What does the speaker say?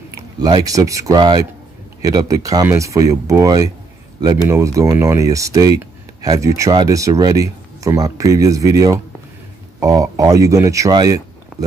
Like, subscribe, hit up the comments for your boy. Let me know what's going on in your state. Have you tried this already from my previous video? Or are you going to try it?